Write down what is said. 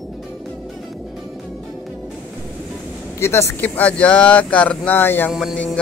Kita skip aja karena yang meninggal.